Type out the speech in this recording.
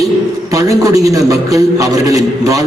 பழங்குடியின மக்கள் அவர்களின்.